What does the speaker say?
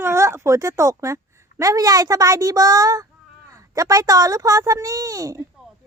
มาเหอะฝนจะตกนะ แม่ผู้ใหญ่สบายดีเบอร์ จะไปต่อหรือพอซ้ำนี่